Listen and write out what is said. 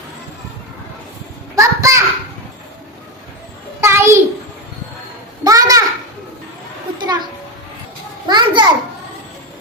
पप्पा, ताई, दादा, कुत्रा, मांजर.